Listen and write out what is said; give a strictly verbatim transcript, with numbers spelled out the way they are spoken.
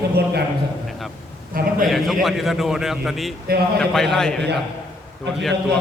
กระบวนการ นะครับ ผู้ใหญ่สมบัติอินทโนนะครับตอนนี้จะไปไล่นะครับโดนเรียกตัว